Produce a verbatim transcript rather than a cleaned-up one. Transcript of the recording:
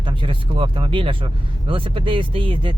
Там через скло автомобіля, що велосипедисти їздять.